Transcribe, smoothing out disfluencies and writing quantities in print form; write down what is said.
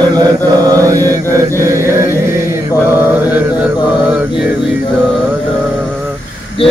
Dayaka Jaya He Bharat Bhagya Vidhata.